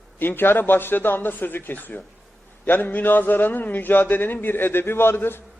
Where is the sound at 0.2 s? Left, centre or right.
Left.